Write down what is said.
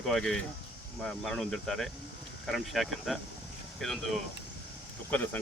ಮರಣ ಹೊಂದಿರ್ತಾರೆ ಕರೆಂಟ್ ಶಾಕಿಂದ. ಇದೊಂದು ದುಃಖದ.